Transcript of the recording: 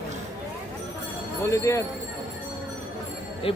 বলে দিয়ে।